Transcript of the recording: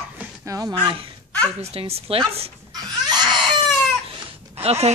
Oh my, baby's doing splits. Okay.